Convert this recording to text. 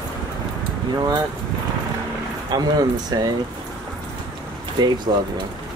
You know what? I'm willing to say babes love you.